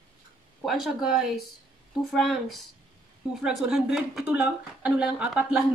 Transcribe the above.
Kuan siya, guys. 2 francs. 2 francs, 100. Ito lang. Ano lang, apat lang.